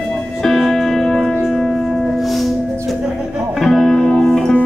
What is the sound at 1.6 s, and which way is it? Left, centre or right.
Music, centre.